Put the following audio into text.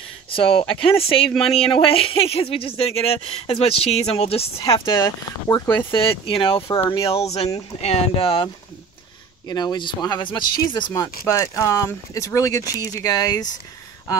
So I kind of saved money in a way because we just didn't get as much cheese, and we'll just have to work with it, you know, for our meals, and you know, we just won't have as much cheese this month. But it's really good cheese, you guys.